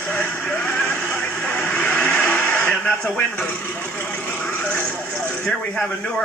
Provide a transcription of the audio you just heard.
And that's a win. Here we have a newer